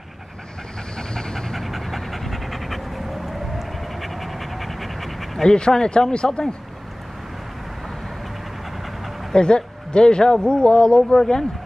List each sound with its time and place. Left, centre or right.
0.9 s pant: centre
1.6 s pant: centre
5.4 s a man's voice: centre
9.3 s a man's voice: left